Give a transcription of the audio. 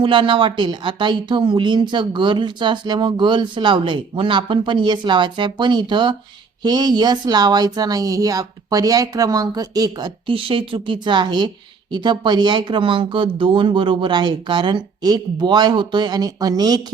मुलांना वाटेल आता इथं मुलींचं गर्लचं असल्यामुळे गर्ल्स लावलंय म्हणून आपण पण एस लावायचं आहे, पण इथं हे एस लावायचं नाही. हे पर्याय क्रमांक 1 अतिशय चुकीचं आहे. इथं पर्याय क्रमांक 2 बरोबर आहे, कारण एक बॉय होतोय आणि अनेक.